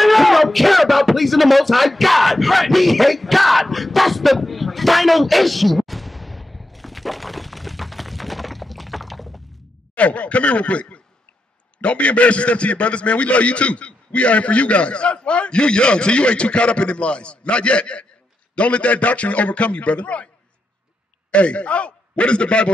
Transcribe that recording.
We don't care about pleasing the Most High God. We hate God. That's the final issue. Oh, come here real quick. Don't be embarrassed to step to your brothers, man. We love you too. We are here for you guys. You young, so you ain't too caught up in them lies. Not yet. Don't let that doctrine overcome you, brother. Hey, what does the Bible